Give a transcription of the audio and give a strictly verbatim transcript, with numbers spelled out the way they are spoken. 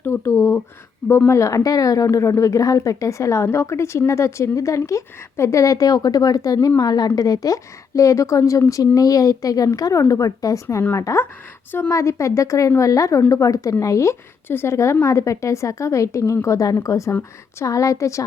Two two బొమ్మలు అంటే రెండు రెండు విగ్రహాలు పెట్టేసేలా ఉంది. ఒకటి చిన్నది వచ్చింది, దానికి పెద్దదైతే ఒకటి పడుతుంది, మా లాంటిదైతే లేదు, కొంచెం చిన్నవి అయితే కనుక రెండు పట్టేస్తున్నాయి అనమాట. సో మాది పెద్ద క్రేన్ వల్ల రెండు పడుతున్నాయి. చూసారు కదా, మాది పెట్టేశాక వెయిటింగ్ ఇంకో దానికోసం. చాలా అయితే చాలా.